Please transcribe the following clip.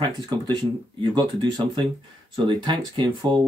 Practice competition, you've got to do something. So the tanks came forward.